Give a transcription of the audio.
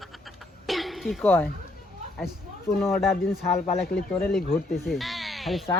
কি কয়, আজ 15টা দিন সাল পালাকলি তোরে লি ঘুরতেছে খালি চা।